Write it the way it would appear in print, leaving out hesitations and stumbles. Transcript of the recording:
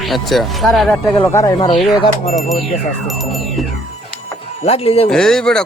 আচ্ছা। কারা একটা গেল, কারাই মারো, এই কারা মারো, গেছে আস্তে আস্তে মারো। লাগলে যাবো। এই বেটা।